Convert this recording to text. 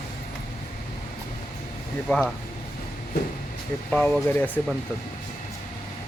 हे पहा, हे पाव वगैरे असे बनतात.